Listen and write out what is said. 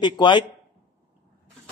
White.